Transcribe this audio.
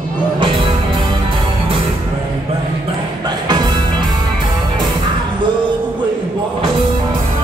Bang, bang, bang, bang. I love the way you walk.